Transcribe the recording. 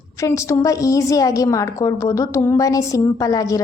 Friends, ತುಂಬ ಈಸಿಯಾಗಿ ಮಾಡ್ಕೊಳ್ಬೋದು, ತುಂಬಾ ಸಿಂಪಲಾಗಿರುತ್ತೆ.